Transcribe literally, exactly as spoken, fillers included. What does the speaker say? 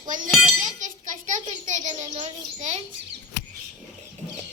ಒಂದು ಹೊಡಿಯಕ್ಕೆ ಎಷ್ಟು ಕಷ್ಟ ಬೀಳ್ತಾ ಇದ್ದಾನೆ ನೋಡಿ ಫ್ರೆಂಡ್ಸ್.